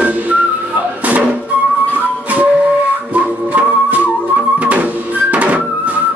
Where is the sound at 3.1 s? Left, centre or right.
Right.